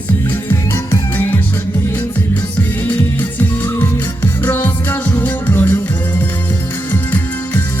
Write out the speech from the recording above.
Лиш одній цілі в світі розкажу про любов.